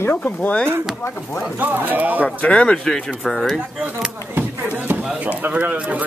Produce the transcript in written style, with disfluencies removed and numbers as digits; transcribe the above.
You don't complain? I complain. Got damaged, Ancient Fairy. I forgot it was your